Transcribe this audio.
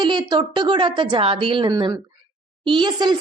തൊട്ടുകൂടാത്ത ജാതിയിൽ നിന്നും ESLCE.